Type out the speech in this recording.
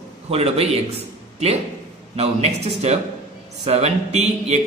whole divided by x. Clear? Now next step, 70x.